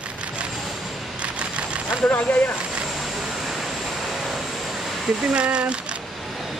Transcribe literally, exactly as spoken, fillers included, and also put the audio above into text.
Ma'am थोड़ा आगे आइए ना। Shilpi ma'am.